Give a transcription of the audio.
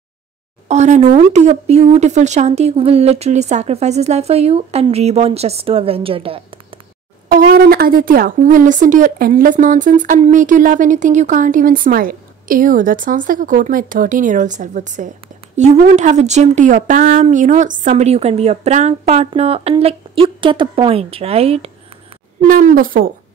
Or an Om to your beautiful Shanti who will literally sacrifice his life for you and reborn just to avenge your death. Or an Aditya who will listen to your endless nonsense and make you laugh when you think you can't even smile. Ew, that sounds like a quote my 13-year-old self would say. You won't have a Jim to your Pam, you know, somebody who can be your prank partner, and like, you get the point, right? Number 4.